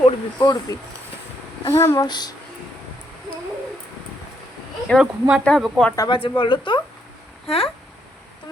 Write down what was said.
পড়বি পড়বি, এখানে বস। এবার ঘুমাতে হবে। কটা বাজে বলো তো? হ্যাঁ।